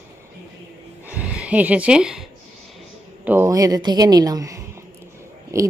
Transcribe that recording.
এসেছে, তো এদের থেকে নিলাম। এই।